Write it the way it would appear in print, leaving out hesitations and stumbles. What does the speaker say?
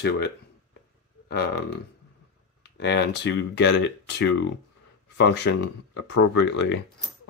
To it, and to get it to function appropriately.